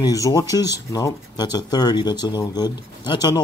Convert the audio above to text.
Any Zorches? No, that's a 30. That's a no good. That's a no.